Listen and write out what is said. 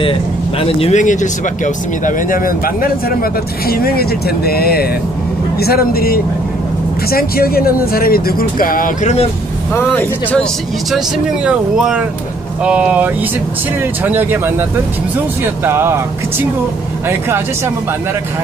나는 유명해질 수밖에 없습니다. 왜냐하면 만나는 사람마다 다 유명해질 텐데 이 사람들이 가장 기억에 남는 사람이 누굴까? 그러면 2016년 5월 27일 저녁에 만났던 김성수였다. 그 친구, 아니 그 아저씨 한번 만나러.